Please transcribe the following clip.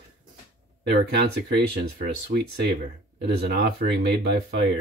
They were consecrations for a sweet savor. It is an offering made by fire.